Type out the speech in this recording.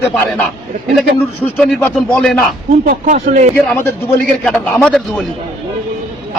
পারে না, এটাকে সুষ্ঠু নির্বাচন বলে না। কোন পক্ষ আসলে? আমাদের যুবলীগের ক্যাডার, আমাদের যুবলীগ।